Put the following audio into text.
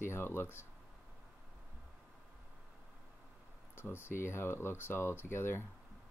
See how it looks. So we'll see how it looks all together.